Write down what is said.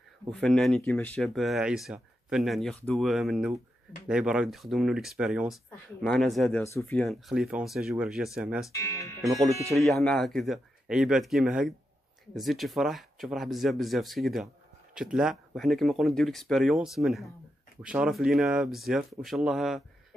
وفنانين كيما الشاب عيسى، فنان ياخذوا منه العبرة، ياخذوا منه l'expérience. معنا زاد سفيان خليفة، ancien joueur في JSMS. كما نقولوا كي تريح معاه كذا عباد كيما هكذا زيد تفرح تفرح بزاف بزاف كذا تطلع، وحنا كيما نقولوا نديو l'expérience منها، وشرف لينا بزاف وان شاء الله.